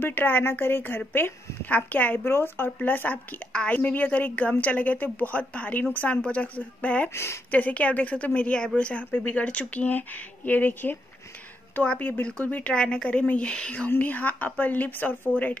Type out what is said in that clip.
भी ट्राई ना करें घर पे। आपके आईब्रोज और प्लस आपकी आई में भी अगर एक गम चला गया तो बहुत भारी नुकसान पहुंचा सकता है। जैसे कि आप देख सकते हो मेरी आईब्रोज यहाँ पे बिगड़ चुकी हैं, ये देखिए। तो आप ये बिल्कुल भी ट्राई ना करें, मैं यही कहूँगी। हाँ, अपर लिप्स और फोरहेड।